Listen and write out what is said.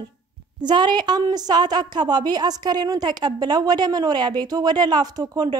ዛሬ 5 ሰዓት አካባቢ አስከሬኑን ተቀብለው ወደ መኖሪያ ቤቱ ወደ ላፍቶ ኮንዶ